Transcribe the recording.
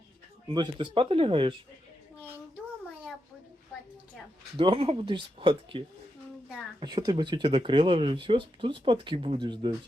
Доча, ти спати лягаєш? Не, дома я буду спать. Дома будеш спатки? Да. А що тебе тетя накрила вже? Все, тут спатки будеш, дочь.